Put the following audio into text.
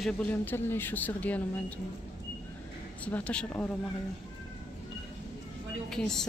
جابوا لهم حتى les chaussures ديالهم هانتوما 17 اورو ماريو. كاين.